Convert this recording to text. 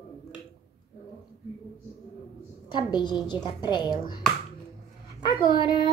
Acabei, gente, de dar pra ela. Agora.